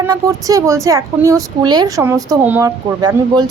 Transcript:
করছে, বলছে এখনই ও স্কুলের সমস্ত হোমওয়ার্ক করবে। আমি বলছি।